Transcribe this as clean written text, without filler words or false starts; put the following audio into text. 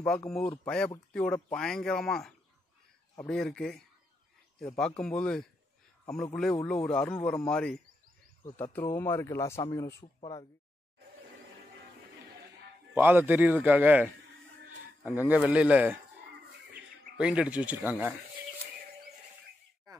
பார்க்கும்போது ஒரு பயபக்தியோட பயங்கரமாக அப்படியே இருக்குது. இதை பார்க்கும்போது நம்மளுக்குள்ளே உள்ள ஒரு அருள் வர மாதிரி ஒரு தத்ரூபமாக இருக்குது. எல்லா சாமிகளும் சூப்பராக இருக்குது. பாதை தெரியறதுக்காக அங்கங்கே வெள்ளையில் பெயிண்ட் அடித்து வச்சுருக்காங்க.